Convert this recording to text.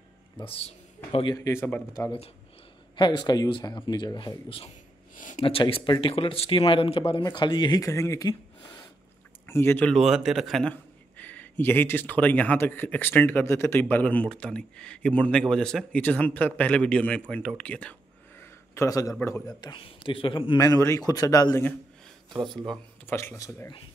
बस हो गया, यही सब बात बता रहे थे। है इसका यूज़ है, अपनी जगह है यूज़। अच्छा, इस particular steam iron के बारे में खाली यही कहेंगे कि ये जो लोहा दे रखा है ना, यही चीज़ थोड़ा यहाँ तक एक्सटेंड कर देते तो ये बार बार मुड़ता नहीं। ये मुड़ने की वजह से ये चीज़ हम शायद पहले वीडियो में पॉइंट आउट किए थे, थोड़ा सा गड़बड़ हो जाता है। तो इसको हम मैनुअली खुद से डाल देंगे थोड़ा सा लोहा तो फर्स्ट क्लास हो जाएगा।